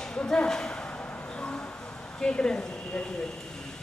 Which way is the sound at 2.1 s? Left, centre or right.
Centre.